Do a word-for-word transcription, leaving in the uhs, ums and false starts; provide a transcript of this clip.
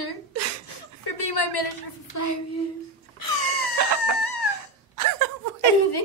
For being my manager for five years.